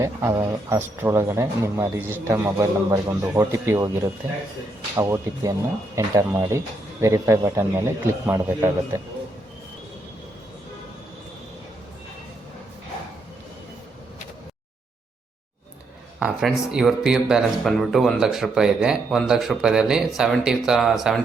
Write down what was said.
ಅಷ್ಟರೊಳಗಡೆ ನಿಮ್ಮ register mobile ನಂಬರ್ಗೆ ಒಂದು OTP ಹೋಗಿರುತ್ತೆ. ಆ OTPಯನ್ನು ಎಂಟರ್ ಮಾಡಿ ವೆರಿಫೈ ಬಟನ್ ಮೇಲೆ ಕ್ಲಿಕ್ ಮಾಡಬೇಕಾಗತ್ತೆ. Friends, your PF balance ಬಂದ್ಬಿಟ್ಟು 1 ಲಕ್ಷ ರೂಪಾಯಿ ಇದೆ. 1 ಲಕ್ಷ ರೂಪಾಯಿದಲ್ಲಿ 70.